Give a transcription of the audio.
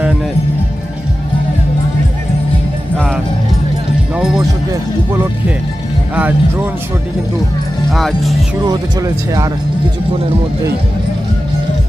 নববর্ষকে উপলক্ষে ড্রোন শোটি কিন্তু শুরু হতে চলেছে আর কিছুক্ষণের মধ্যেই।